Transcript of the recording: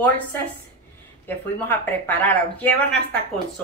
Bolsas que fuimos a preparar. Llevan hasta con.